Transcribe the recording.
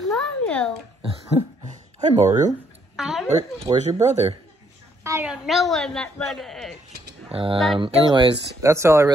Mario. Hi, Mario. Where's your brother? I don't know where my brother is. Anyways, that's all I really.